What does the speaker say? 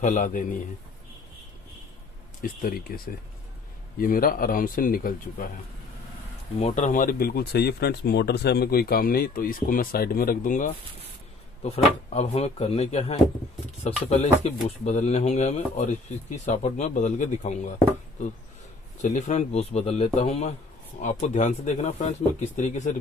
फैला देनी है इस तरीके से। ये मेरा आराम से निकल चुका है। मोटर हमारी बिल्कुल सही है फ्रेंड्स, मोटर से हमें कोई काम नहीं, तो इसको मैं साइड में रख दूंगा। तो फ्रेंड्स अब हमें करने क्या है, सबसे पहले इसके बुश बदलने होंगे हमें और इसकी सापट मैं बदल के दिखाऊंगा। तो चलिए फ्रेंड्स बुश बदल लेता हूं मैं। आपको ध्यान से देखना फ्रेंड्स मैं किस तरीके से।